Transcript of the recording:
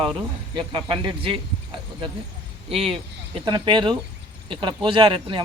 ఈ యొక్క పండిట్జీ, ఇతని పేరు ఇక్కడ పూజారి ఇతను.